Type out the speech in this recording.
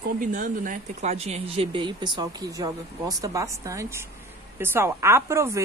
Combinando, né? Tecladinho RGB aí, o pessoal que joga gosta bastante. Pessoal, aproveita.